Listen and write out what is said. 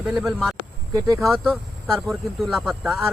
Available মাছ কেটে খাওয়াতো, তারপর কিন্তু লাপাত্তা। আর।